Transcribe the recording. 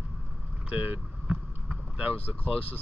Dude, that was the closest